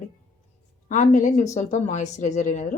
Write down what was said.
ಆಮೇಲೆ ನೀವು ಸ್ವಲ್ಪ ಮಾಯಿಶ್ಚರೈಸರ್ ಏನಾದರೂ.